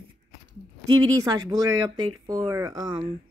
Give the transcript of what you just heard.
DVD slash Blu-ray update for